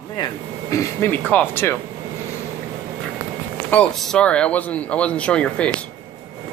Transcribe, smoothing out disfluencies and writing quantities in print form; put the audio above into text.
Man, made me cough too. Oh, sorry, I wasn't showing your face.